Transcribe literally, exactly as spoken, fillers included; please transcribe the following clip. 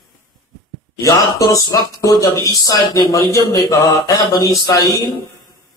याद करो उस वक्त को जब ईसा इब्ने मरियम ने कहा, ऐ बनी इसराइल।